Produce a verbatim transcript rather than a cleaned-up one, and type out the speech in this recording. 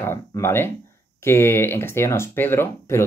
¿Vale? Que en castellano es Pedro, pero